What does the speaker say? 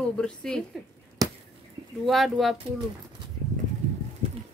Bersih. 220.